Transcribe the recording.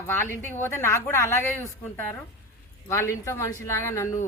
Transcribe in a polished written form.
వాళ్ళ ఇంటికి పోతే నాకు కూడా అలాగే చూసుకుంటారు. వాళ్ళ ఇంట్లో మనిషిలాగా నన్ను.